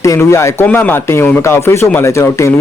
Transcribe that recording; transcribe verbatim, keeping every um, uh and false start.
တင်လို့ရတယ်။ Comment မှာတင်ရုံမက Facebook မှာလည်းကျွန်တော်တင်လို့